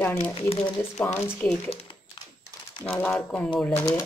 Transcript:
இது வந்து ஸ்பாஞ்ச் கேக்கு நல்லாயிருக்கும் அங்கே உள்ளது.